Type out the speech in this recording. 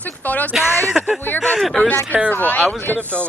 Took photos, guys. We are about to It was terrible. I was gonna film.